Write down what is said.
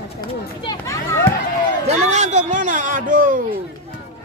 Jang mengantuk, Nona. Aduh.